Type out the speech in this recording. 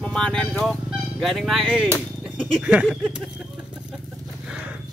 Memanen so, gak yang naik.